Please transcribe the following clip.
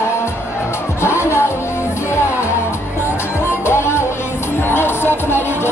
Anaulizia, wanaulizia. Next track, my DJ.